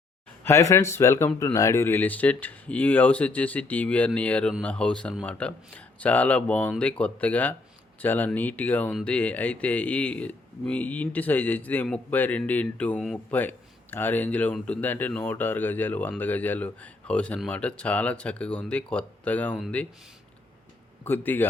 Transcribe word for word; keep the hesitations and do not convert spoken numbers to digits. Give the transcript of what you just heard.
Hi friends, welcome to Naidu Real Estate. ఈ house వచ్చేసి TVR near ఉన్న house అన్నమాట. చాలా బాగుంది, కొత్తగా చాలా నీట్గా ఉంది. అయితే ఈ మీ ఇంటి సైజ్ అయితే ముప్పై రెండు ఇంటూ ముప్పై ఆ రేంజ్లో ఉంటుంది. అంటే నూట ఆరు గజాలు, వంద గజాలు హౌస్ అన్నమాట. చాలా చక్కగా ఉంది, కొత్తగా ఉంది కొద్దిగా.